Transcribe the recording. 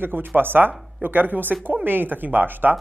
Que eu vou te passar, eu quero que você comenta aqui embaixo, tá?